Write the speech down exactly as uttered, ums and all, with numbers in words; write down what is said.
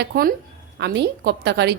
এখন আমি কোপ্তাকারি।